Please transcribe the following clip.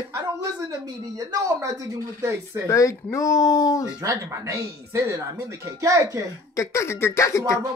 I don't listen to media. No, I'm not digging what they say. Fake news. They dragging my name, say that I'm in the KKK. So I run.